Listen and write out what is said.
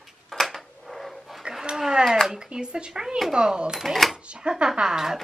Good. You can use the triangles. Nice job.